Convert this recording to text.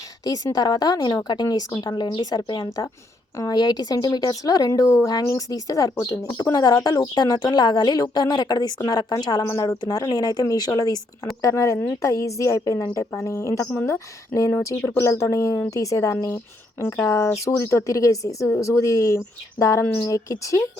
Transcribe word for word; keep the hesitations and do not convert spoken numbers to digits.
తీసిన తర్వాత నేను కటింగ్ చేసుకుంటాను లేండి, సరిపోయేంత. ఎయిటీ సెంటీమీటర్స్లో రెండు హ్యాంగింగ్స్ తీస్తే సరిపోతుంది. కుట్టుకున్న తర్వాత లూప్ టర్నర్తో లాగాలి. లూప్ టర్నర్ ఎక్కడ తీసుకున్నారు అక్క అని చాలామంది అడుగుతున్నారు. నేనైతే మీషోలో తీసుకున్నాను. లూప్ టర్నర్ ఎంత ఈజీ అయిపోయిందంటే పని. ఇంతకుముందు నేను చీపురు పుల్లలతో తీసేదాన్ని, ఇంకా సూదితో తిరిగేసి సూది దారం ఎక్కించి.